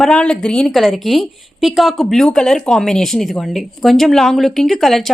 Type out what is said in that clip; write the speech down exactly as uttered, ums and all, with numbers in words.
Emerald green colour కి peacock blue colour combination. ఇదిగోండి, కొంచెం long looking colour.